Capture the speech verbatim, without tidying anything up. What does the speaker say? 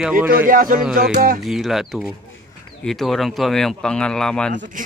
Itu dia Sulin Soka. Gila tuh. Itu orang tua memang pengalaman.